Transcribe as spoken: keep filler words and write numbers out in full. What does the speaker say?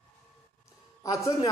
Atsü.